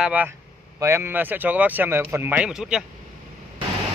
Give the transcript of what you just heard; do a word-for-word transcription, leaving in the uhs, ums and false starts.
Ba. Và em sẽ cho các bác xem về phần máy một chút nhé.